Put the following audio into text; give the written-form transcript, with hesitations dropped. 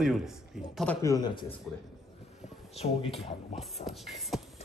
用です。叩く用のやつです、これ。衝撃波のマッサージです。